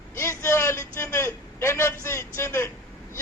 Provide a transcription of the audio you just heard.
ECIL ఇచ్చింది, NFC ఇచ్చింది.